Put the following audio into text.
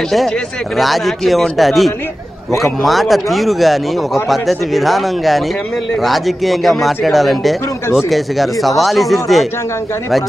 అంటే రాజకీయం అంటే అది ఒక మాట తీరు కానీ ఒక పద్ధతి విధానం కానీ రాజకీయంగా మాట్లాడాలంటే లోకేష్ గారు సవాల్ విసిరితే.